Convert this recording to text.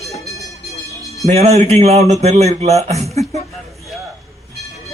இன்னும் யாராவது இருக்கீங்களா? ஒன்றும் தெரியல, இருக்கலா?